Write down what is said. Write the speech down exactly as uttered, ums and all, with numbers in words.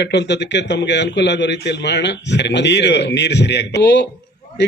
ಕಟ್ಟುವಂಥದ್ದಕ್ಕೆ ತಮಗೆ ಅನುಕೂಲ ಆಗೋ ರೀತಿಯಲ್ಲಿ ಮಾಡೋಣ. ಸರ್, ನೀರು ನೀರು ಸರಿಯಾಗಿ ನಾವು.